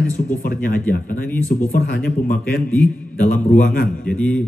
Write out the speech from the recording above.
Hanya subwoofernya aja, karena ini subwoofer hanya pemakaian di dalam ruangan. Jadi